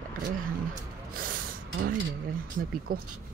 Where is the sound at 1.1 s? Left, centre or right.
Right.